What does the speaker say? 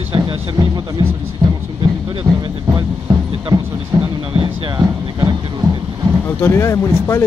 Ya que ayer mismo también solicitamos un petitorio a través del cual estamos solicitando una audiencia de carácter urgente. Autoridades municipales.